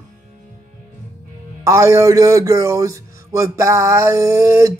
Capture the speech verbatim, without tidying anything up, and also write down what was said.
I know the girls with bad.